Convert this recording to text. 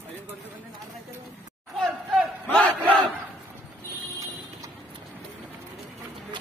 Mataram.